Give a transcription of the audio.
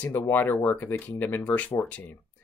The wider work of the kingdom in verse 14.